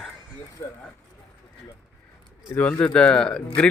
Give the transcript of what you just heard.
இது வந்து த கிரில்.